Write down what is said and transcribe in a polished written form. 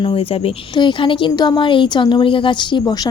হয়ে যাবে। তো এখানে কিন্তু আমার এই চন্দ্রমল্লিকা গাছটি বসানো।